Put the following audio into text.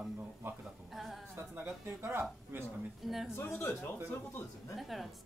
の枠だと思う。下つながってるから上しか見えてない。そういうことでしょ。そういうことですよね。だから。